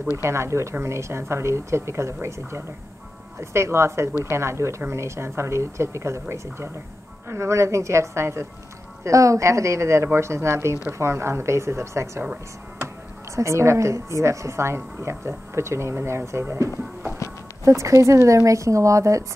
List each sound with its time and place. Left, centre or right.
0.2 s a woman's voice: right
13.4 s a woman's voice: right